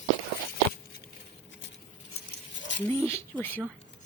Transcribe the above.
Нижче, ось. О.